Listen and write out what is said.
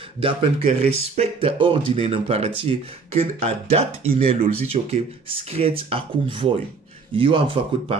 Dar pentru că respectă ordine în împărăție, când a dat inelul, zice, ok, scrieți acum voi. Eu am făcut.